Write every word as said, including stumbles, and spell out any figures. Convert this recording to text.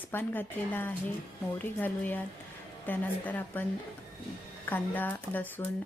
पान घातलेला आहे, मोहरी घालूयात. त्यानंतर आपण कांदा, लसूण.